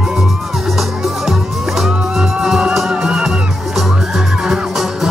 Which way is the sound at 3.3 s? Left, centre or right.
Centre.